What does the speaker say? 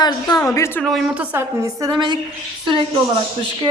Ama bir türlü o yumurta sertliğini hissedemedik. Sürekli olarak dışkı.